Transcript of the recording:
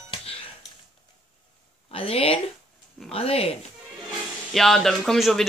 Mal sehen. Mal sehen. Ja, da bekomme ich auch wieder.